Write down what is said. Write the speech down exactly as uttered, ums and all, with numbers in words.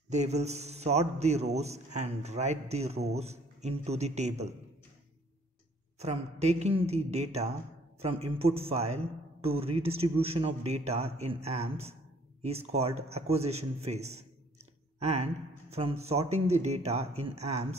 They will sort the rows and write the rows into the table. From taking the data from input file to redistribution of data in A M S is called acquisition phase, and from sorting the data in A M S.